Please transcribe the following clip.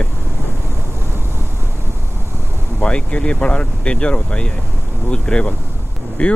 Bike के लिए बड़ा डेंजर होता है ये loose gravel.